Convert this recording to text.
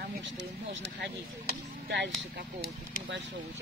Потому что можно ходить дальше какого-то небольшого.